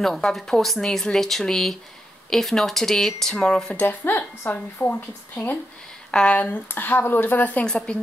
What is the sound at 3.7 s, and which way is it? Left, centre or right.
A woman's voice, left.